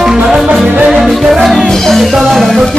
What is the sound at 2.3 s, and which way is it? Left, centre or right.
Music, centre.